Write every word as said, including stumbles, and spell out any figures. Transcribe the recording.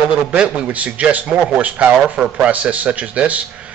A little bit, we would suggest more horsepower for a process such as this.